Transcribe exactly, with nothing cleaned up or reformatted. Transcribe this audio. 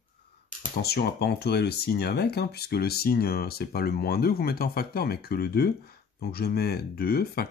Attention à ne pas entourer le signe avec, hein, puisque le signe, c'est pas le moins deux que vous mettez en facteur, mais que le deux. Donc je mets deux facteur.